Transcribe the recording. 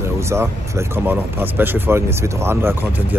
In den USA. Vielleicht kommen auch noch ein paar Special-Folgen. Es wird auch anderer Content jetzt.